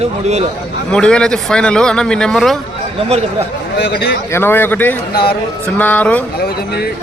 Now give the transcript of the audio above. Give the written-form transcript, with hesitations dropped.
3000. 3000 అయితే ఫైనల్. అన్న, మీ number? Number చెప్పరా. 81. 81. 06. 06. 49.